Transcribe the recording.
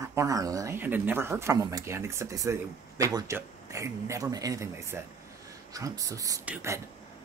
On our land and never heard from them again, except they said they never meant anything they said. Trump's so stupid.